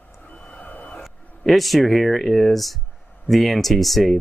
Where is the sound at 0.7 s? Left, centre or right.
Left.